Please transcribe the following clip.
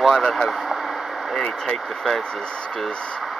Why they'd have any take defenses, because